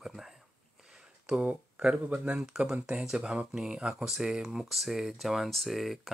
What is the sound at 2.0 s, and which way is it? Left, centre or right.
Speech, right.